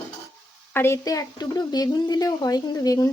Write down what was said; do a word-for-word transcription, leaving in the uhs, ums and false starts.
আর এতে এক টুকরো বেগুন দিলেও হয়, কিন্তু বেগুন।